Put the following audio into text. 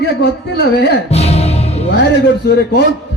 ಗೊತ್ತಿಲ್ಲವೇ? Very good Suryakant.